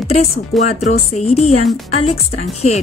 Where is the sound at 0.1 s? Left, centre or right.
Left.